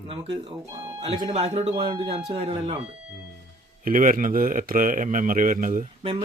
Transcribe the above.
നമുക്ക് അല്ലെങ്കിൽ പിന്നെ ബാക്കിലോട്ട് പോകാനായിട്ട് ചാൻസ് കാര്യങ്ങളെല്ലാം ഉണ്ട്. ഇതിൽ വരുന്നത് എത്ര മെമ്മറി വരുന്നത്? മെമ്മറി.